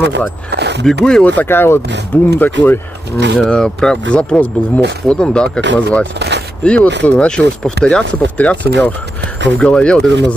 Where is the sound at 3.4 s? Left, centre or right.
Centre.